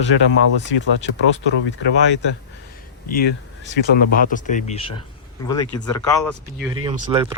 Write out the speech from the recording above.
Пасажира мало світла чи простору, відкриваєте, і світла набагато стає більше. Великі дзеркала з підігрівом, з.